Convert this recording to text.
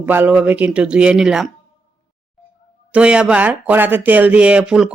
ভালোভাবে কিন্তু ধুয়ে নিলাম। তো আবার কড়াতে তেল দিয়ে ফুল।